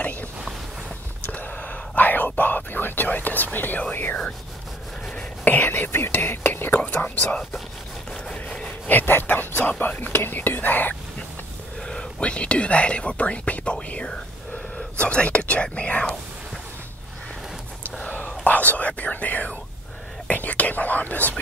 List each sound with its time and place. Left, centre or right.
0.0 s a sound: left
1.3 s whispering: left
3.9 s speech: left
8.4 s a sound: centre
8.8 s speech: left
11.8 s speech: centre
18.4 s speech: left